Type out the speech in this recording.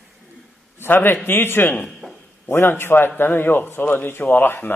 Səbr etdiyi üçün o ilə kifayətlənir, yox. Sonra deyir ki, və rəhmə.